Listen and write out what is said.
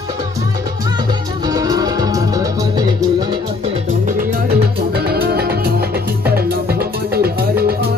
बने गुलाय असे डोंगरी अरु। लम्हा मजूर अरु।